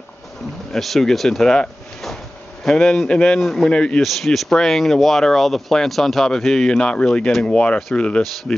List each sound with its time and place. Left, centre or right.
0.7 s a man's voice: centre
4.0 s a man's voice: centre